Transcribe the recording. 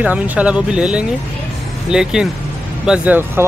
हम इंशाल्लाह वो भी ले लेंगे, लेकिन बस।